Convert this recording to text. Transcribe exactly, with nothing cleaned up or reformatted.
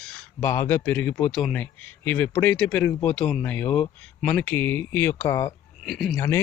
బాగా పెరిగిపోతూ ఉన్నాయి. ఇవి ఎప్పుడైతే పెరిగిపోతూ ఉన్నాయో మనకి ఈ యొక్క అనేక.